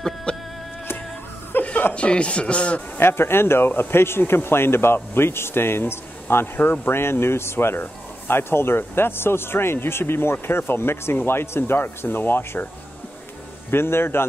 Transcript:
Really? Jesus. After endo, a patient complained about bleach stains on her brand new sweater. I told her, that's so strange, you should be more careful mixing lights and darks in the washer. Been there, done.